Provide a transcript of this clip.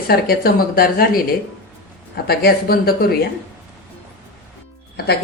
सारख्या चमकदार झालेले. आता गॅस बंद करूया. आता.